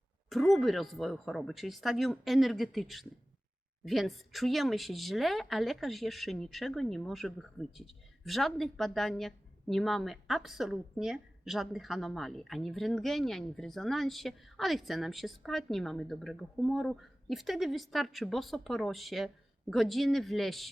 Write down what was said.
Próby rozwoju choroby, czyli stadium energetyczne. Więc czujemy się źle, a lekarz jeszcze niczego nie może wychwycić. W żadnych badaniach nie mamy absolutnie żadnych anomalii, ani w rentgenie, ani w rezonansie, ale chce nam się spać, nie mamy dobrego humoru i wtedy wystarczy boso po rosie, godziny w lesie.